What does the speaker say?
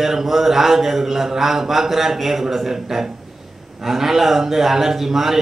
சேரும்போது ராகு கேதுக்குள்ள ராகு பார்க்குறார், கேது கூட சேர்த்தார். அதனால் வந்து அலர்ஜி மாதிரி.